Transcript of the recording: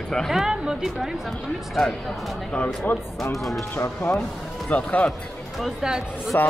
და მოდი ბარემ წამზომიც ჩავთვალოთ. დავიწყოთ წამზომის ჩართვა. მზად ხართ? 30.